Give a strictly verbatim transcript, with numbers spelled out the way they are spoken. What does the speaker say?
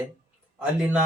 ಅಲ್ಲಿನ.